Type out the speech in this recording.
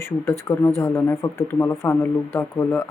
शूटच करणं झालं नाही, फक्त तुम्हाला फायनल लुक दाखवलं.